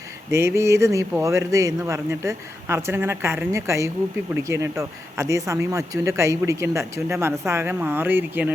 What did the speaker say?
ദയവ് ചെയ്ത് നീ പോവരുത് എന്ന് പറഞ്ഞിട്ട് അർച്ചന ഇങ്ങനെ കരഞ്ഞ് കൈകൂപ്പി പിടിക്കുകയാണ് കേട്ടോ. അതേസമയം അച്ചുവിന്റെ കൈ പിടിക്കണ്ട, അച്ചുവിന്റെ മനസ്സാകെ മാറിയിരിക്കുകയാണ്.